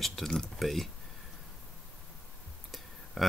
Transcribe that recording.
To B.